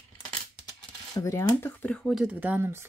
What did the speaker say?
вариантах приходит. В данном